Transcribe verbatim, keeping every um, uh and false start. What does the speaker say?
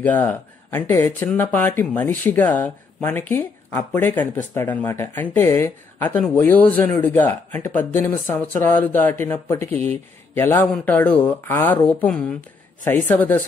అంటే చిన్నపాటి మనిషిగా మనకి అప్పుడే కనిపిస్తాడనమాట. అంటే అతను వయోజనుడిగా, అంటే పద్దెనిమిది సంవత్సరాలు దాటినప్పటికీ ఎలా ఉంటాడో ఆ రూపం శైశవ దశ.